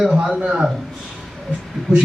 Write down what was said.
ಹಾಲ್ನ ಖುಷಿ.